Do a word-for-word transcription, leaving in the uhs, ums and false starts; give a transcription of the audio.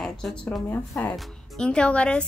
Já tirou minha febre. Então agora.